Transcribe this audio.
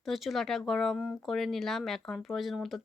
তো চুলাটা গরম করে নিলাম। এখন প্রয়োজন মতো।